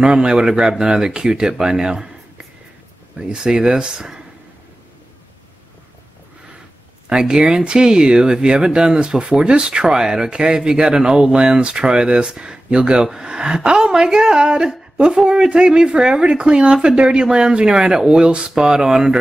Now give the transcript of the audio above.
Normally I would have grabbed another Q-tip by now. But you see this? I guarantee you, if you haven't done this before, just try it, okay? If you got an old lens, try this. You'll go, oh my god! Before it would take me forever to clean off a dirty lens, you know, I had an oil spot on it.